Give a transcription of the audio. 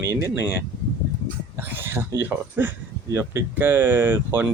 นี้นิดนึงไง อย่า flicker คน